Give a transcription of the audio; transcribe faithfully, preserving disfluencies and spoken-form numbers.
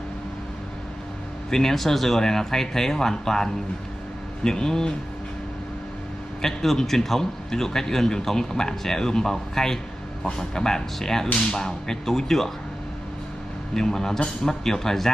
Viên nén xơ dừa này là thay thế hoàn toàn những cách ươm truyền thống. Ví dụ cách ươm truyền thống các bạn sẽ ươm vào khay hoặc là các bạn sẽ ươm vào cái túi nhựa, nhưng mà nó rất mất nhiều thời gian.